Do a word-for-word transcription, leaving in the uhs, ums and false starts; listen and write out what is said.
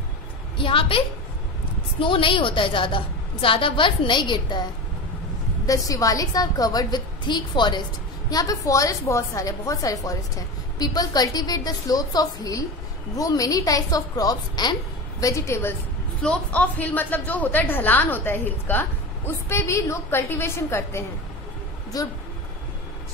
यहाँ पे स्नो नहीं होता है ज्यादा, ज्यादा बर्फ नहीं गिरता है। The Shivaliks are covered with thick forest. यहाँ पे फॉरेस्ट बहुत सारे बहुत सारे फॉरेस्ट हैं। People cultivate the slopes of hill, grow many types of crops and vegetables. Slopes of hill मतलब जो होता है ढलान होता है हिल्स का, उस पे भी लोग कल्टीवेशन करते हैं। जो।